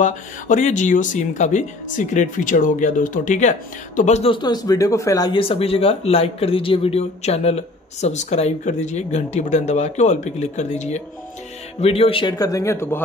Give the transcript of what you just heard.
और ये जियो सिम का भी सीक्रेट फीचर हो गया दोस्तों, ठीक है। तो बस दोस्तों इस वीडियो को फैलाइए सभी जगह, लाइक कर दीजिए video, channel subscribe कर दीजिए, घंटी बटन दबा के ऑल पे क्लिक कर दीजिए, वीडियो शेयर कर देंगे तो बहुत।